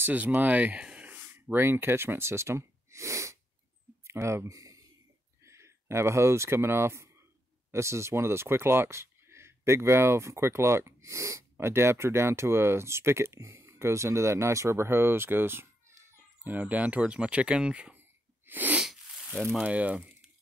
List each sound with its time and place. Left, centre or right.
0.0 s speech: right
5.4 s speech: right; by 17.9 s centre
18.5 s sneeze: right
18.8 s sneeze: centre
19.6 s speech: centre